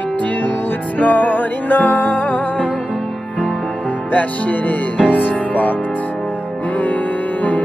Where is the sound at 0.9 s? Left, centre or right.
Left.